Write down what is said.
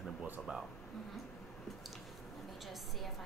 Was about. Mm-hmm. Let me just see if I